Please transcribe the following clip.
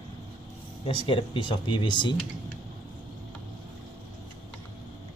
Let's get a piece of PVC.